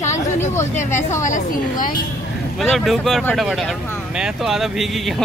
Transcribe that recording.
नहीं बोलते हैं, वैसा वाला सीन हुआ है। मतलब ढूको और फटाफट। और मैं तो आधा भीग ही गया।